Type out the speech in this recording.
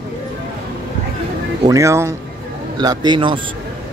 Unión Latinos.